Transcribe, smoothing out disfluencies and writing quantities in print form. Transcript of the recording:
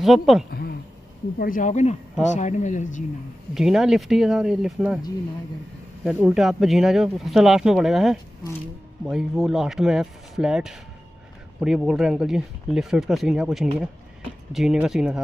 ऊपर? हाँ, ऊपर जाओगे ना तो साइड में जैसे जीना है। जीना लिफ्ट ही है सर, ये लिफ्ट ना है। जीना है घर का। यार उल्टे हाथ पे जीना जो सबसे लास्ट में पड़ेगा है। हाँ। भाई वो लास्ट में है फ्लैट। और ये बोल रहे हैं अंकल जी लिफ्ट विफ्ट का सीन यहाँ कुछ नहीं है, जीने का सीन है।